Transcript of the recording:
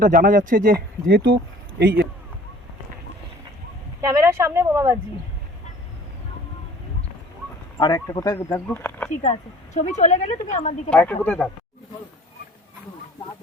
জানা যাচ্ছে যে যেহেতু এই ক্যামেরার সামনে বোমাবাজি। আর একটা কোথায় দেখবো? ঠিক আছে, ছবি চলে গেলে তুমি আমার দিকে। আর একটা কোথায় দেখবো?